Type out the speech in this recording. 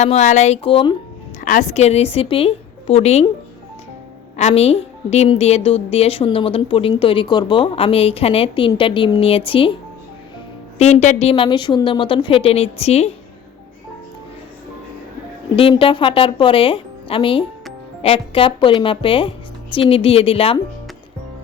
আসসালামু আলাইকুম। আজকের রেসিপি পুডিং। আমি ডিম দিয়ে দুধ দিয়ে সুন্দর মতন পুডিং তৈরি করব। আমি এইখানে 3টা ডিম নিয়েছি। 3টা ডিম আমি সুন্দর মতন ফেটে নিচ্ছি। ডিমটা ফাটার পরে আমি 1 কাপ পরিমাপে চিনি দিয়ে দিলাম।